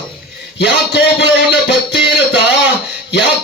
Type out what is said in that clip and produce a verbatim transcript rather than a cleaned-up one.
యాకోబులో ఉన్న భక్తిహీనత. యా.